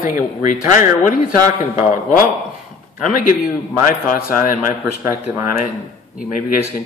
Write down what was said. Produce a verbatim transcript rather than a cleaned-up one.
Thinking, retire? What are you talking about? Well, I'm gonna give you my thoughts on it and my perspective on it, and you maybe you guys can.